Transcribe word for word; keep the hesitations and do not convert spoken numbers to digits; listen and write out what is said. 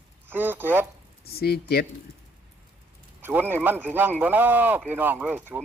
สี่เจ็ด สี่เจ็ด ศูนย์นี่มันสิยังบ่เนาะพี่น้องเอ้ยศูนย์